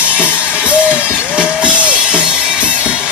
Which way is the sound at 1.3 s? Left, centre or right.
Right.